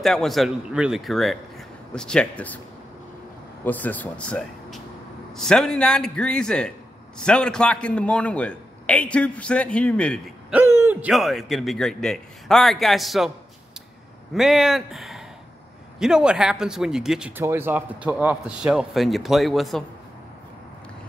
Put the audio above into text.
That one's really correct. Let's check this one. What's this one say? 79 degrees at 7 o'clock in the morning with 82% humidity. Ooh, joy. It's going to be a great day. All right, guys. So, man, you know what happens when you get your toys off the shelf and you play with them?